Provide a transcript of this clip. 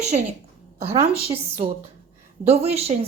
Вишень грам 600. До вишень.